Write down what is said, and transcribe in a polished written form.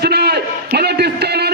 మొదటి స్థానానికి.